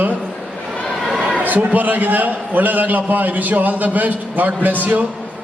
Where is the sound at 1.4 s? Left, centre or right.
Right.